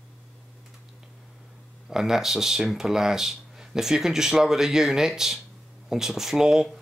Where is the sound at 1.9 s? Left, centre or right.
Centre.